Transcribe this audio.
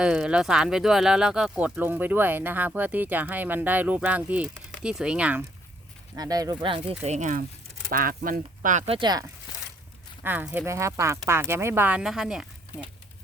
เราสานไปด้วยแล้วเราก็กดลงไปด้วยนะคะ เพื่อที่จะให้มันได้รูปร่างที่สวยงาม นะได้รูปร่างที่สวยงาม ปากก็จะ เห็นไหมคะปากยังไม่บานนะคะ เนี่ย